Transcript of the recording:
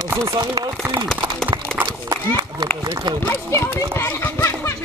To jsou sami velcí. To řekl. Ještě Oliver.